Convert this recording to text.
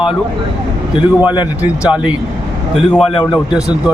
తెలుగు వాళ్ళే నటించాలి, తెలుగు వాళ్ళే ఉండే ఉద్దేశంతో.